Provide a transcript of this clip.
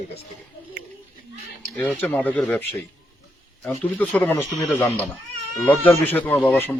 কাছ থেকে। এ হচ্ছে মাদকের ব্যবসায়ী। এখন তুমি তো ছোট মানুষ, তুমি এটা জানবা না। লজ্জার বিষয় তোমার বাবা।